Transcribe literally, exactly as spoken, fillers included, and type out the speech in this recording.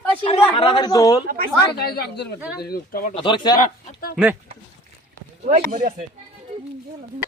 তাড়াতাড়ি দোল। ধরছে নে।